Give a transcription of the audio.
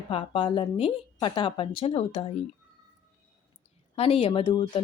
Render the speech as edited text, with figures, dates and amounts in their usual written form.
పాపాలన్నీ పటాపంచలవుతాయి అని యమదూతలు.